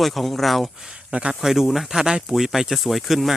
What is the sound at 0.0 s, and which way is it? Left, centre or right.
Speech, centre.